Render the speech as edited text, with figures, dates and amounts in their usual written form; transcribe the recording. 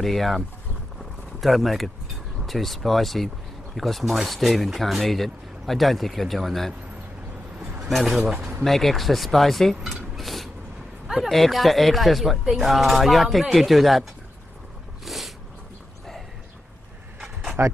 The don't make it too spicy because my Stephen can't eat it. I don't think you're doing that. Maybe a little make extra spicy. I don't think Extra, extra like you spicy. Yeah, I think you do that.